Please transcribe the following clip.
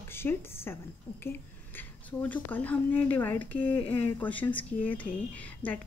Worksheet 7. Okay, so जो कल हमने डिवाइड के क्वेश्चंस किए थे, दैट.